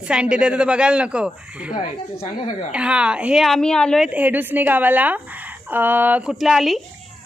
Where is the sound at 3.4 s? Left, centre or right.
Centre.